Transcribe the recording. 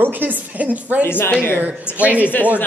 Broke his friend's finger playing a board